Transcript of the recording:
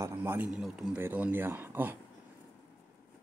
Mahni in lo tum ve dawn nia aw.